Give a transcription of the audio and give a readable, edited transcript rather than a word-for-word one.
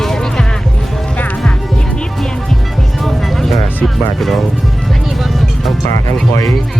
50 บาทพี่น้อง ทั้งปลาทั้งหอย